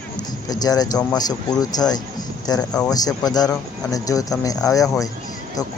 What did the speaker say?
તો જ્યારે ચોમાસું પૂરું થાય ત્યારે અવશ્ય પધારો અને જો તમે આવ્યા હોય તો.